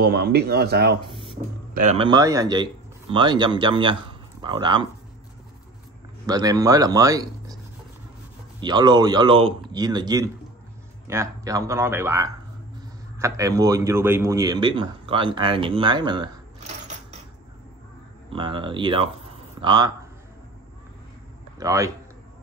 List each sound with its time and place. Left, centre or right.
0.0 s speech: right
1.1 s a sound: centre
1.7 s speech: right
6.2 s speech: centre
8.5 s a man's voice: centre
18.3 s speech: centre
21.5 s speech: centre